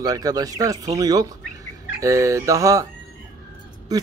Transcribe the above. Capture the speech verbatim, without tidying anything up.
Arkadaşlar, sonu yok. Ee, daha